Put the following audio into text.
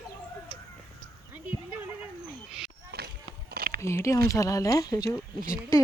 പേടിയാവും സ്ഥലമല്ലേ, ഒരു ഇരുട്ട്.